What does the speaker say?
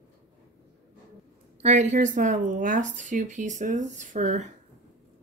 All right, here's the last few pieces for